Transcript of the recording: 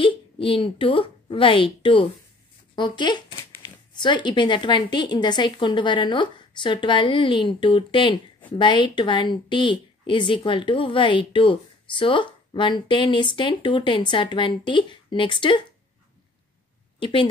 Into y2. Okay, so இப்போ இந்த 20 இந்த சைட் கொண்டு வரணும். So 12 into 10 by 20 is equal to y2. So 1 10 is 10, 2 tens are 20. Next இப்போ இந்த